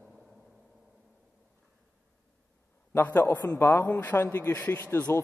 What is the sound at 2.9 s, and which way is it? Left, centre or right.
A man's voice, left.